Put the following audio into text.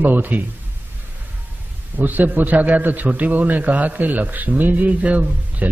बहू थी, उससे पूछा गया तो छोटी बहू ने कहा कि लक्ष्मी जी जब चली।